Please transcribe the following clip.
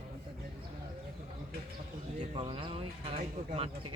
যে পাবে না ওই খেলা মাঠ থেকে।